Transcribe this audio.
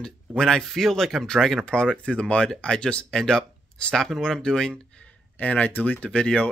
When I feel like I'm dragging a product through the mud, I just end up stopping what I'm doing and I delete the video.